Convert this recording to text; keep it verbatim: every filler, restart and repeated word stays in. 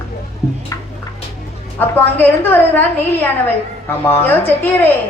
அப்போ அங்க இருந்து வருகிறார் நீலியானவள். ஆமா. யோ செட்டியரே.